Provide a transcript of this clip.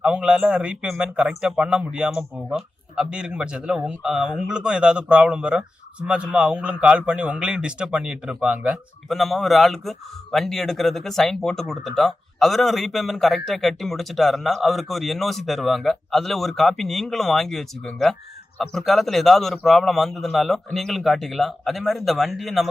அவங்களால ரீபேமெண்ட் கரெக்டாக பண்ண முடியாமல் போகும். அப்படி இருக்கும் பட்சத்தில் உங்களுக்கும் ஏதாவது ப்ராப்ளம் வரும். சும்மா சும்மா அவங்களும் கால் பண்ணி உங்களையும் டிஸ்டர்ப் பண்ணிட்டு இருப்பாங்க. இப்போ நம்ம ஒரு ஆளுக்கு வண்டி எடுக்கிறதுக்கு சைன் போட்டு கொடுத்துட்டோம். அவரும் ரீபேமெண்ட் கரெக்டாக கட்டி முடிச்சிட்டாருன்னா அவருக்கு ஒரு என்ஓசி தருவாங்க. அதில் ஒரு காப்பி நீங்களும் வாங்கி வச்சுக்கோங்க. பிற்காலத்தில் ஏதாவது ஒரு ப்ராப்ளம் வந்ததுனாலும் நீங்களும் காட்டிக்கலாம். அதே மாதிரி இந்த வண்டியை நம்ம